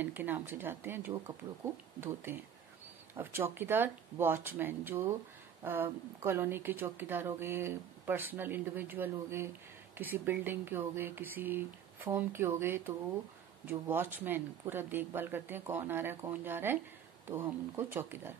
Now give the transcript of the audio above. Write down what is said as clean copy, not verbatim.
के नाम से जाते हैं, जो कपड़ों को धोते हैं। अब चौकीदार वॉचमैन, जो कॉलोनी के चौकीदार हो गए, पर्सनल इंडिविजुअल हो गए, किसी बिल्डिंग के हो गए, किसी फर्म के हो गए, तो वो जो वॉचमैन पूरा देखभाल करते हैं कौन आ रहा है कौन जा रहा है, तो हम उनको चौकीदार।